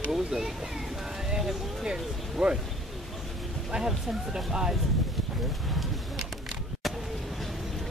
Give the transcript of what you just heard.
What was that? I have tears. Why? I have sensitive eyes. Okay.